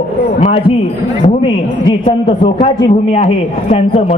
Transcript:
माझी भूमी जी संत सोखाची भूमी आहे त्यांचं.